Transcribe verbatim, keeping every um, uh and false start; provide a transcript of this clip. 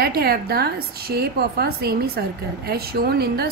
That have the shape of a semicircle as shown in the.